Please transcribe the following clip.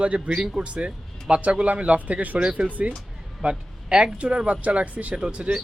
যে ব্রিডিং করছে বাচ্চাগুলো আমি লফট থেকে সরিয়ে ফেলছি, বাট এক জোড়ার বাচ্চা রাখছি, সেটা হচ্ছে যে।